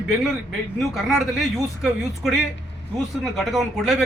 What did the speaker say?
ಬೆಂಗಳೂರು, ಇನ್ನು ಕರ್ನಾಟಕದಲ್ಲಿ ಯೂಸ್ ಕೊಡಿ, ಯೂಸ್ನ ಘಟಕವನ್ನು ಕೊಡಲೇಬೇಕು.